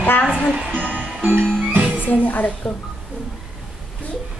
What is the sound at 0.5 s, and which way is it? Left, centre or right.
Music, right.